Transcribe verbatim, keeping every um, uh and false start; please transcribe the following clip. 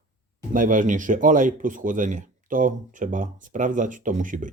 Najważniejszy olej plus chłodzenie. To trzeba sprawdzać, to musi być.